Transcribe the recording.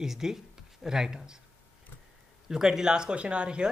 Is the right answer. Look at the last question are here.